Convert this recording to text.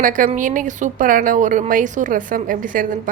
வணக்கம். இன்றைக்கி சூப்பரான ஒரு மைசூர் ரசம் எப்படி செய்கிறதுன்னு.